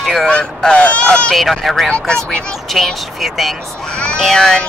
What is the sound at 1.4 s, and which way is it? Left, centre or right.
Speech, centre.